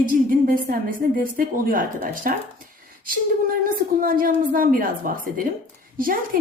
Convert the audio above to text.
Cildin beslenmesine destek oluyor arkadaşlar. Şimdi bunları nasıl kullanacağımızdan biraz bahsedelim. Jel.